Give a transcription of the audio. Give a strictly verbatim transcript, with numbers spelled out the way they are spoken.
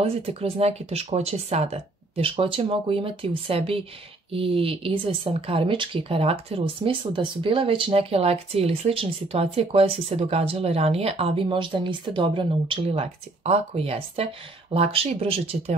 Prolazite kroz neke teškoće sada. Teškoće mogu imati u sebi i izvesan karmički karakter u smislu da su bile već neke lekcije ili slične situacije koje su se događale ranije, a vi možda niste dobro naučili lekciju. Ako jeste, lakše i brže ćete